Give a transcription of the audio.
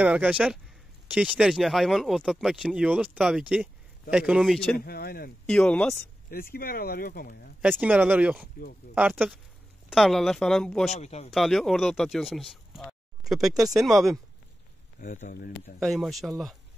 Arkadaşlar keçiler için, yani hayvan otlatmak için iyi olur. Tabii ki ekonomi için He, aynen. iyi olmaz. Eski meralar yok ama ya. Eski meralar yok. Yok yok. Artık tarlalar falan boş Tabii. kalıyor. Orada otlatıyorsunuz. Köpekler senin mi abim? Evet abi, benim bir tane. Ey maşallah.